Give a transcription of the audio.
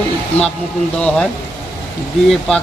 মাপ মতন দেওয়া হয়, দিয়ে পাক।